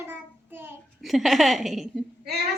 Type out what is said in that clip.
তাই।